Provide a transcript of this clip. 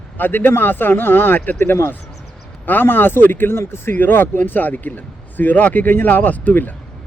അതിൻ്റെ മാസാണ് ആ ആറ്റത്തിൻ്റെ മാസ്. ആ മാസ് ഒരിക്കലും നമുക്ക് സീറോ ആക്കുവാൻ സാധിക്കില്ല. സീറോ ആക്കി കഴിഞ്ഞാൽ ആ വസ്തുവില്ല.